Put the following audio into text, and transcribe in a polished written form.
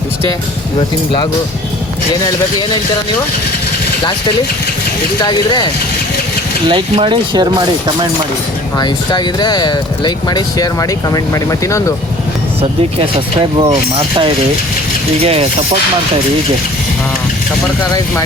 ಇಷ್ಟೇ ಇವತ್ತಿನ ಬ್ಲಾಗು. ಏನು ಹೇಳಬೇಕು, ಏನು ಹೇಳ್ತೀರಾ ನೀವು ಲಾಸ್ಟಲ್ಲಿ? ಇಷ್ಟ ಆಗಿದ್ರೆ ಲೈಕ್ ಮಾಡಿ, ಶೇರ್ ಮಾಡಿ, ಕಮೆಂಟ್ ಮಾಡಿ. ಹಾಂ, ಇಷ್ಟ ಆಗಿದ್ರೆ ಲೈಕ್ ಮಾಡಿ, ಶೇರ್ ಮಾಡಿ, ಕಮೆಂಟ್ ಮಾಡಿ. ಮತ್ತು ಇನ್ನೊಂದು? ಸದ್ಯಕ್ಕೆ ಸಬ್ಸ್ಕ್ರೈಬ್ ಮಾಡ್ತಾಯಿರಿ, ಹೀಗೆ ಸಪೋರ್ಟ್ ಮಾಡ್ತಾಯಿರಿ ಹೀಗೆ. ಹಾಂ, ಸಪರ್ಕರೈಸ್ ಮಾಡಿ.